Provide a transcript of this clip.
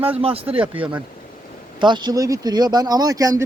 Master yapıyor hemen. Taşçılığı bitiriyor. Ben ama kendim.